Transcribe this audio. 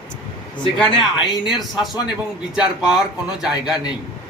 সেখানে আইনের শাসন এবং বিচার পাওয়ার কোনো জায়গা নেই।